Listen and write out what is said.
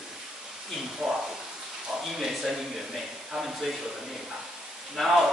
应化，哦，因缘生因缘灭，他们追求的涅槃。然后。